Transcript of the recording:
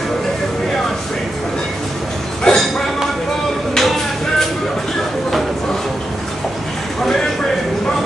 From every